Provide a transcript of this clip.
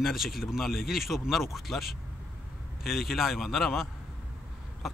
Nerede çekildi bunlarla ilgili? İşte bunlar o kurtlar. Tehlikeli hayvanlar ama bak.